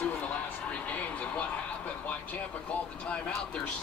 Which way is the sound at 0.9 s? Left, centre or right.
Left.